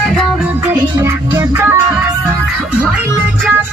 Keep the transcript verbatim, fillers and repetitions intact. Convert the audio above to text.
रौर दहिया के दास भइल।